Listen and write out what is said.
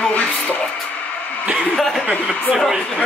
Whip start.